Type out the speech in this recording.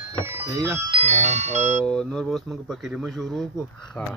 صحیح ده. او نور به اوس موږ په کلمه شروع کړو.